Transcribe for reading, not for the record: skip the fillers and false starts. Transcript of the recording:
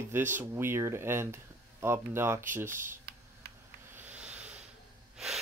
This weird and obnoxious.